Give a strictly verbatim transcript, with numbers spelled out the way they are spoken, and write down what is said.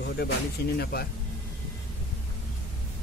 বহুতে বালি চিনি নাপায়।